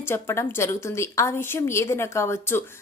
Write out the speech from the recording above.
చెప్పడం జరుగుతుంది. ఆ విషయం ఏదైనా కావచ్చు.